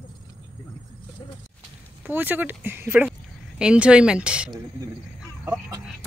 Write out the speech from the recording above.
പൂച്ചക്കുട്ടി ഇവിടെ എൻജോയ്മെൻറ്റ്.